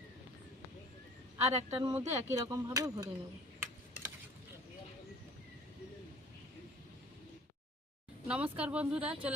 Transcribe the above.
আর একটার মধ্যে একই রকমভাবে ভরে নেব। নমস্কার বন্ধুরা, চলে